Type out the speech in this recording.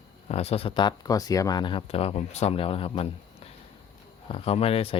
โซ่สตาร์ทก็เสียมานะครับ แต่ว่าผมซ่อมแล้วนะครับ มัน เขาไม่ได้ใส่